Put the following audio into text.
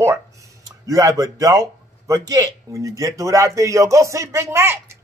You guys, but don't forget, when you get through that video, go see Big Mac.